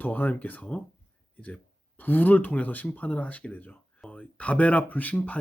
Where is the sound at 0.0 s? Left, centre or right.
Left.